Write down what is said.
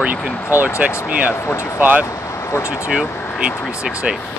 Or you can call or text me at 425-422-8368.